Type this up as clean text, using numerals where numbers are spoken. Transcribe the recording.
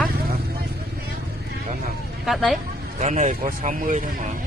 Con nào? Cả đấy. Con này có 60 thôi mà.